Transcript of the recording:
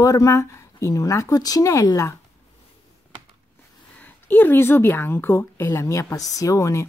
Forma in una coccinella. Il riso bianco è la mia passione.